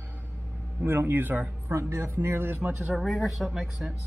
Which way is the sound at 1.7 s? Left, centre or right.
Right.